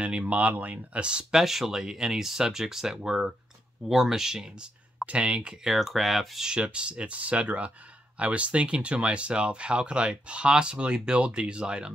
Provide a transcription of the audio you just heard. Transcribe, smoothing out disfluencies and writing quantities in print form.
Any modeling, especially any subjects that were war machines, tank, aircraft, ships, etc. I was thinking to myself, how could I possibly build these items?